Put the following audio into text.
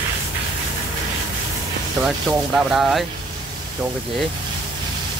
ចាំចងបដាបដាហើយចងកជា។